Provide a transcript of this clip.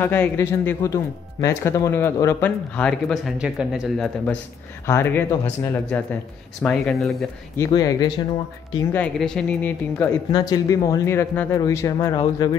का एग्रेशन देखो तुम, मैच खत्म होने के बाद, और अपन हार के बस हैंडशेक करने चल जाते हैं, बस हार गए तो हंसने लग जाते हैं, स्माइल करने लग जाते हैं। ये कोई एग्रेशन हुआ? टीम का एग्रेशन ही नहीं है, टीम का इतना चिल भी माहौल नहीं रखना था। रोहित शर्मा, राहुल द्रविड़।